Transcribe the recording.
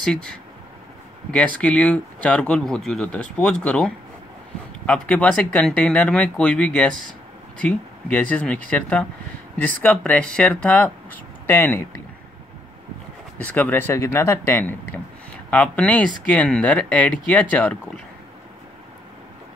Gas के लिए charcoal बहुत यूज होता है। सपोज करो आपके पास एक कंटेनर में कोई भी गैस थी, गैसियस मिक्सचर था जिसका प्रेशर था 10 atm, जिसका प्रेशर कितना था 10 atm। आपने इसके अंदर ऐड किया चारकोल।